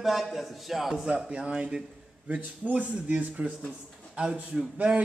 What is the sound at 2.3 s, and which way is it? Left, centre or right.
A man's voice, right.